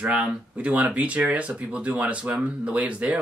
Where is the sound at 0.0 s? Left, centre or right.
Centre.